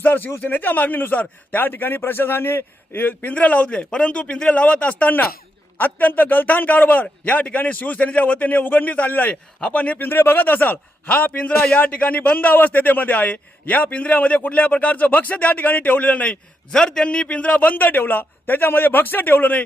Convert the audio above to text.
शिवसेनेच्या मागणीनुसार त्या ठिकाणी प्रशासनाने पिंजरे लावले, परंतु पिंजरे लावत असताना अत्यंत गलथान कारभार या ठिकाणी शिवसेनेच्या वतीने उघडणीस आलेला आहे. आपण हे पिंजरे बघत असाल, हा पिंजरा या ठिकाणी बंद अवस्थेमध्ये आहे. या पिंजऱ्यामध्ये कुठल्या प्रकारचं भक्ष्य त्या ठिकाणी ठेवलेलं नाही. जर त्यांनी पिंजरा बंद ठेवला, त्याच्यामध्ये भक्ष्य ठेवलं नाही.